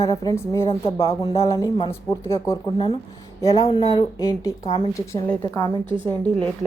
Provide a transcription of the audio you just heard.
Friends? మీరంతా బాగుండాలని మనస్ఫూర్తిగా కోరుకుంటున్నాను. ఎలా ఉన్నారు ఏంటి? కామెంట్ సెక్షన్లో అయితే కామెంట్ చేసేయండి. లేట్.